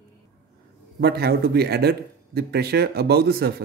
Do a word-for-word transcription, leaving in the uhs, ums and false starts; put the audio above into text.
but have to be added the pressure above the surface.